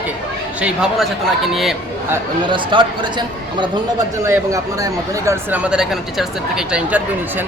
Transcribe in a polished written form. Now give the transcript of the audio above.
সেই ভাবনা চেতনাকে নিয়ে ওনারা স্টার্ট করেছেন। আমরা ধন্যবাদ জানাই এবং আপনারা মাদানী গার্লসের আমাদের এখানে টিচার্সদের থেকে একটা ইন্টারভিউ নিচ্ছেন।